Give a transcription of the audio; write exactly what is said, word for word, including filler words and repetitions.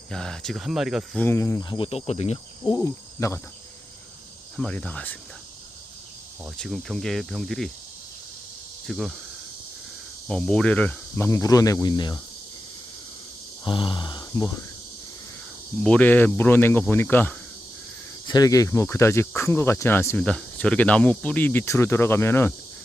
야, 지금 한 마리가 붕 하고 떴거든요. 오, 나갔다. 한 마리 나갔습니다. 어, 지금 경계병들이 지금 어, 모래를 막 물어내고 있네요. 아, 뭐 모래 물어낸 거 보니까 세력이 뭐 그다지 큰 것 같지는 않습니다. 저렇게 나무 뿌리 밑으로 들어가면은.